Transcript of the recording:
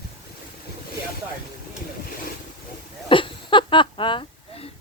เสียบได้ลูกนี่เลย